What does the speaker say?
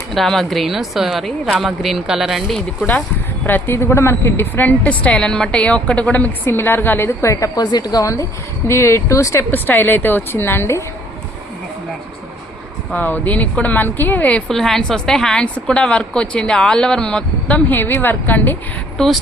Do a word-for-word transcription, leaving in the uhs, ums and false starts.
Rama green, sorry, Rama green colour అండి. ఇది కూడా ప్రతిది కూడా మనకి డిఫరెంట్ స్టైల్ అనమాట. ఏ ఒక్కటి కూడా మీకు సిమిలర్ గా లేదు, క్వైట్ అపోజిట్ గా ఉంది. ఇది two step style అయితే వచ్చిందండి. ఫుల్ హ్యాండ్స్ వస్తుంది. వావ్, దీనికి కూడా మనకి ఫుల్ హ్యాండ్స్ వస్తాయి. హ్యాండ్స్ కూడా వర్క్ వచ్చింది. ఆల్ ఓవర్ మొత్తం హెవీ వర్క్ అండి. టూ.